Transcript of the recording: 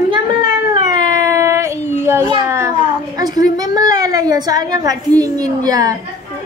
Meleleh. Iya ya. Es krimnya meleleh ya, soalnya nggak dingin ya.